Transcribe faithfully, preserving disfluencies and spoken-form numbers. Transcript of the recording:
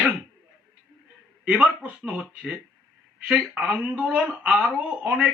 এবার প্রশ্ন হচ্ছে, সেই আন্দোলন আরো অনেক।